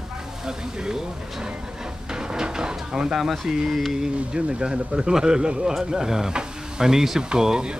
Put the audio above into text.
Oh, thank you. Tama-tama si Jun, naghahanap pa ng malalaruan na. Yeah. Iniisip ko,